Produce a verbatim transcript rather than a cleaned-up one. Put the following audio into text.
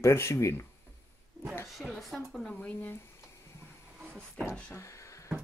Piper și vin. Da, și lăsăm până mâine să stea așa.